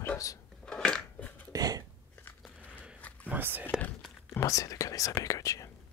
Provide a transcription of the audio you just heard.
E uma seda. Uma seda que eu nem sabia que eu tinha.